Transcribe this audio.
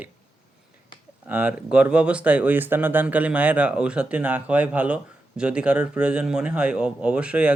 আর গর্ভাবস্থায় ওই স্তন্যদানকারী মায়েরা ঔষধটি না খাওয়াই ভালো। যদি কারোর প্রয়োজন মনে হয় অবশ্যই।